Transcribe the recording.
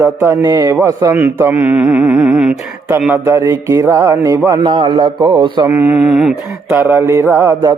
తనే వసంతం, తన దరికి రాని వనాల కోసం తరలిరాద.